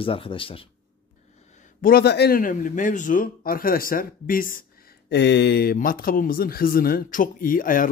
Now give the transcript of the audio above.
Arkadaşlar. Burada en önemli mevzu arkadaşlar, biz matkabımızın hızını çok iyi ayarlamalıyız.